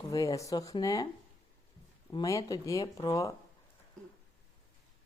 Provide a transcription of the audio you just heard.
Висохне, ми тоді.